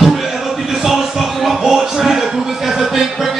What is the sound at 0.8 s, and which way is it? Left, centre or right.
Music, centre.